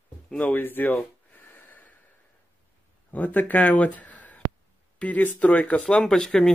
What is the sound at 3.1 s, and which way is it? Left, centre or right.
Speech, left.